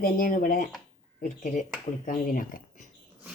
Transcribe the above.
തന്നെയാണ് ഇവിടെ എടുക്കൽ കുളിക്കാൻ ഇതിനൊക്കെ.